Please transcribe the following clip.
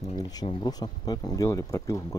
На величину бруса, поэтому делали пропил в брус.